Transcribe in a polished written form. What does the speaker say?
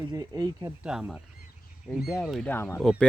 এই যে এই ক্ষেতটা আমার, এইটা আর ওইটা আমার। ও।